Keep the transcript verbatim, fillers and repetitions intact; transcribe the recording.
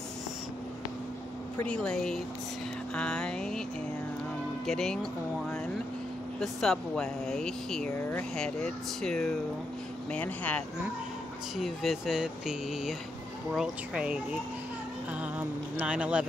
Pretty late. I am getting on the subway here, headed to Manhattan to visit the World Trade um, nine eleven.